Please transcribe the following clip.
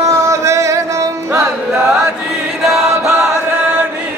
വേണം. നല്ല ജീനഭരണി.